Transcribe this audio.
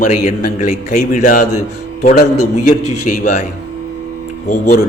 எண்ணங்களை கைவிடாது தொடர்ந்து முயற்சி செய்வாய். ஒவ்வொரு